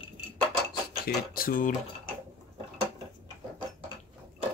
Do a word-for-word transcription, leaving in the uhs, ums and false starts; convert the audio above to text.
Skate tool.